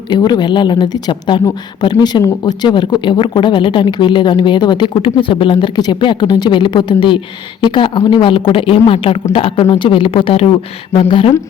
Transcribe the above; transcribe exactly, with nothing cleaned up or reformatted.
ఎవరు వెళ్ళాలన్నది చెప్తాను, పర్మిషన్ వచ్చే వరకు ఎవరు కూడా వెళ్ళడానికి వీల్లేదు అని వేదవతి కుటుంబ సభ్యులందరికీ చెప్పి అక్కడి నుంచి వెళ్ళిపోతుంది. ఇక అవని వాళ్ళు కూడా ఏం మాట్లాడకుండా అక్కడి నుంచి వెళ్ళిపోతారు. బంగారం.